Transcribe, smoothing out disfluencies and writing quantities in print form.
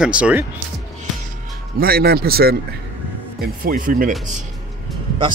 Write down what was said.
Sorry, 99% in 43 minutes. That's